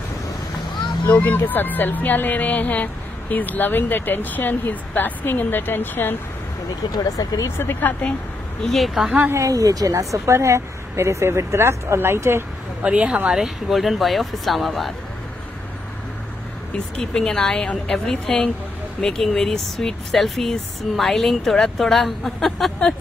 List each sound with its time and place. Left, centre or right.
1.1 s speech: left
6.9 s speech: left
7.5 s speech: left
8.7 s speech: centre
9.3 s a woman's voice: right
12.8 s speech: centre
17.0 s a woman's voice: centre